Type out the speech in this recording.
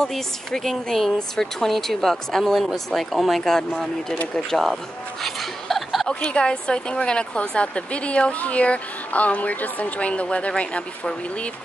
All these freaking things for 22 bucks. Emmalyn was like, oh my god, mom, you did a good job. Okay guys, so I think we're gonna close out the video here. We're just enjoying the weather right now before we leave.